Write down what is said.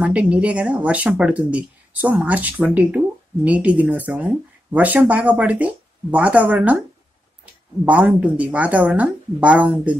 అంటే నీరే కదా, వర్షం పడుతుంది. సో మార్చ్ 22 నీటి దినోత్సవం. వర్షం బాగా పడితే వాతావరణం బాగుంటుంది, వాతావరణం బాగా ఉంటుంది.